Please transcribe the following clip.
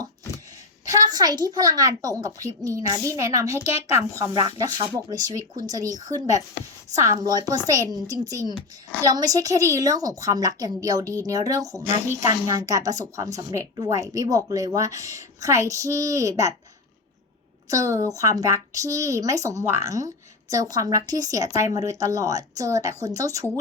ถ้าใครที่พลังงานตรงกับคลิปนี้นะบี้แนะนำให้แก้กรรมความรักนะคะ บอกเลยชีวิตคุณจะดีขึ้นแบบ 300%จริงๆแล้วไม่ใช่แค่ดีเรื่องของความรักอย่างเดียวดีในเรื่องของหน้าที่การงานการประสบความสำเร็จด้วยบี้บอกเลยว่าใครที่แบบ เจอความรักที่ไม่สมหวัง เจอความรักที่เสียใจมาโดยตลอด เจอแต่คนเจ้าชู้